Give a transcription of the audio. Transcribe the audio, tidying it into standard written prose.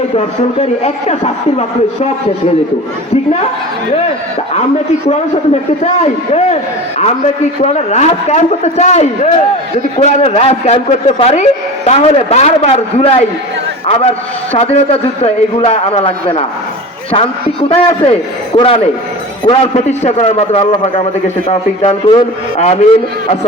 দর্শনকারী একটা শাস্তির মাধ্যমে সব শেষ হয়ে যেত, ঠিক না? তা আমরা কি কোরআনের সাথে থাকতে চাই? আমরা কি কোরআনের রাজ কায়েম করতে চাই? যদি কোরআনের রাজ কায়েম করতে পারি, তাহলে বারবার জুলাই আবার স্বাধীনতা যুদ্ধ এগুলা আনা লাগবে না। শান্তি কোথায় আছে? কোরআনে। কোরআন প্রতিষ্ঠা করার মাধ্যমে আল্লাহ পাক আমাদেরকে সে তৌফিক দান করুন, আমিন।